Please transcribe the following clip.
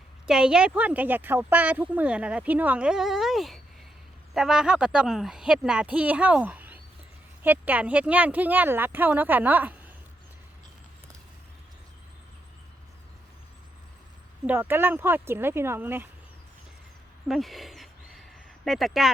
ใจยายพรก็อยากเข้าป่าทุกมื้อนั่นแหละพี่น้องเอ้ย แต่ว่าเฮาก็ต้องเฮ็ดหน้าที่เฮา เฮ็ดการเฮ็ดงานคืองานหลักเฮาเนาะค่ะเนาะ ดอกกำลังพอกินเลยพี่น้องเนี่ย เบิ่ง ได้ตะกร้า